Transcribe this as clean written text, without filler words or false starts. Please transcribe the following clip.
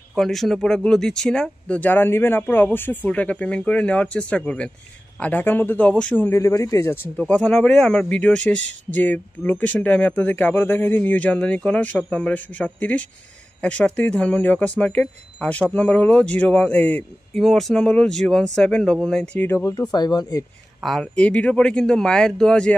কন্ডিশনের প্রোডাক্টগুলো দিচ্ছি না। তো যারা নেবেন আপনারা অবশ্যই ফুল টাকা পেমেন্ট করে নেওয়ার চেষ্টা করবেন। আর ঢাকার মধ্যে তো অবশ্যই হোম ডেলিভারি পেয়ে যাচ্ছেন। তো কথা না বাড়িয়ে আমার ভিডিও শেষ যে লোকেশনটা আমি আপনাদেরকে আবারও দেখাই দিই, new Jamdani corner, shop number 137, 138 Dhanmondi hawkers market. আর শপ নাম্বার হলো 01, এই imo WhatsApp number হলো 01799322518। আর এই ভিডিওর পরে কিন্তু মায়ের দোয়া যে